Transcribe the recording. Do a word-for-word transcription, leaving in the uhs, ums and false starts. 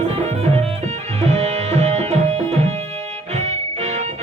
(no speech)